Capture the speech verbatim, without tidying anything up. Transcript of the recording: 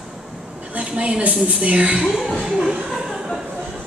I left my innocence there.